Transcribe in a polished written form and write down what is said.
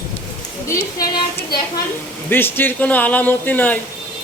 বৃষ্টির কোনো আলামতি নাই।